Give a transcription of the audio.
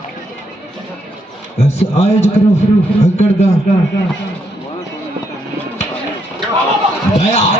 ಆಯೋಜಕರು ಅಂಕಣದ ದಯಾ.